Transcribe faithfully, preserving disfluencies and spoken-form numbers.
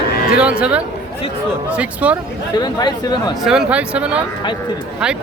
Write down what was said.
Zero one seven six four six four seven five seven one seven five seven one five three. Five.